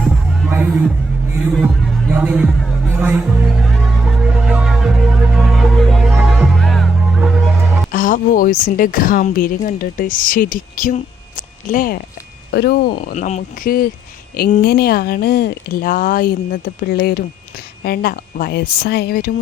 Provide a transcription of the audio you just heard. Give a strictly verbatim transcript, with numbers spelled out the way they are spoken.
മരുവും ഇരുവും യാതയും നിറയും. ആ വോയിസിന്റെ ഗാംഭീര്യം കണ്ടിട്ട് ശരിക്കും അല്ലേ, ഒരു നമുക്ക് എങ്ങനെയാണ് എല്ലാ ഇന്നത്തെ പിള്ളേരും വേണ്ട വയസ്സായവരും.